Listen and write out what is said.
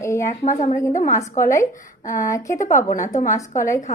এই এক মাস আমরা কিন্তু মাসকলাই খেতে পাবো না। তো মাসকলাই।